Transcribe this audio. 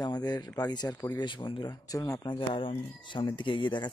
আমাদের বাগিচার পরিবেশ বন্ধুরা। চলুন আপনাদের আরও আমি সামনের দিকে এগিয়ে দেখাচ্ছি।